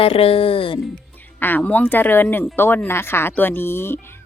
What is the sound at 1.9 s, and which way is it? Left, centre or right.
A woman's voice, left.